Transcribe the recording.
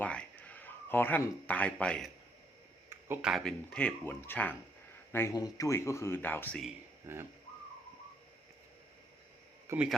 ว้ พอท่านตายไป ก็กลายเป็นเทพหวนช่าง ในฮวงจุ้ยก็คือดาวสีนะครับ ก็มีก